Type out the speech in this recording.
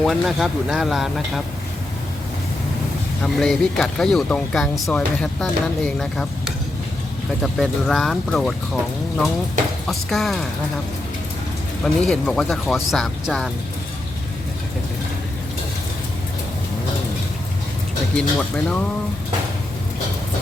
วนนะครับอยู่หน้าร้านนะครับ ทำเลพิกัดก็อยู่ตรงกลางซอยแมนฮัตตันนั่นเองนะครับ ก็จะเป็นร้านโปรดของน้องออสการ์นะครับ วันนี้เห็นบอกว่าจะขอ3จาน จะกินหมดไหมเนาะ